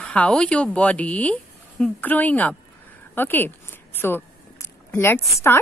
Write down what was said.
How your body growing up. Okay, so let's start.